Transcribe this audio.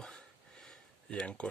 Ilyenkor.